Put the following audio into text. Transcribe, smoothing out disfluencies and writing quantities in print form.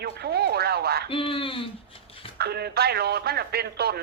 อยู่ภูเราวะ อืม ขึ้นไปโลดมันน่ะเป็นต้น